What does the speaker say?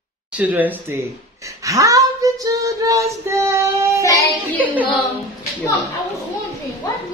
Children's Day. Happy Children's Day! Thank you, Mom. Mom, I was wondering, why do